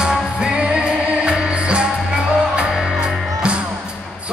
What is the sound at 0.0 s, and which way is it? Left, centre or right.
Music, centre.